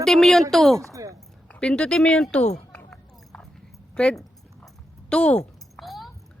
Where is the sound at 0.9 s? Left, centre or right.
Right.